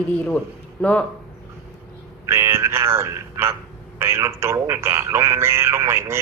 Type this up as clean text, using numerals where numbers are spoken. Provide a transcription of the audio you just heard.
ดีๆโลดเนาะ แม่น ถ้ามักไปลดตัวลงก็ลงแน่ ลงไว้แน